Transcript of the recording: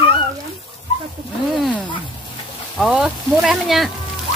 Oh, murah nya.